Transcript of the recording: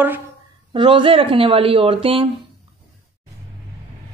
रोज़े रखने वाली औरतें।